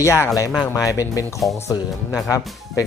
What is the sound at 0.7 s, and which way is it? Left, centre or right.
Speech, left.